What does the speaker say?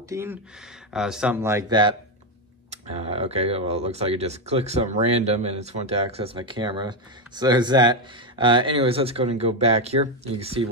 Something like that. Okay, well, it looks like I just clicked something random and it's wanting to access my camera. So there's that. Anyways, let's go ahead and go back here. You can see